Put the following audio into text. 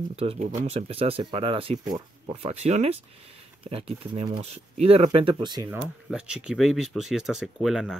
Entonces, pues, vamos a empezar a separar así por facciones. Aquí tenemos, y de repente, pues sí, ¿no? Las Chiqui Babies, pues sí, estas se cuelan.